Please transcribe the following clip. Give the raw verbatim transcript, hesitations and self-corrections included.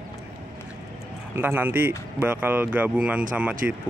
Entah nanti bakal gabungan sama Cipu.